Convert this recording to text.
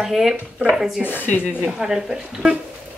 Profesional. Sí. Para el pelo.